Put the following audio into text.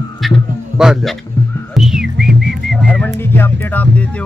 बाहर ले आओ। हर मंडी की अपडेट आप देते हो।